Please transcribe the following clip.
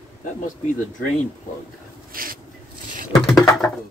That must be the drain plug.